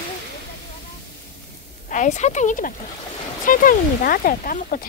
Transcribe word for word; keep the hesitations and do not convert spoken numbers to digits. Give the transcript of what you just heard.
아니, 설탕이지 맞다. 설탕입니다. 제가 까먹고.